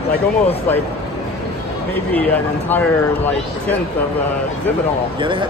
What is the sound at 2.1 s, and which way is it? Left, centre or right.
Speech, centre.